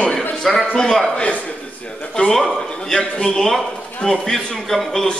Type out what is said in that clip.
Зарахувати то, як було по підсумкам голосування.